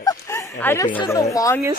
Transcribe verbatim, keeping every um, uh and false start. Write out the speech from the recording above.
I just did the longest.